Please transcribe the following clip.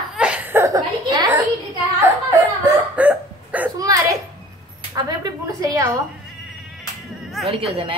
சும்மா இரு. அப்ப எப்படி புண்ணு சரியாகும்? வலிக்கிறது தானே?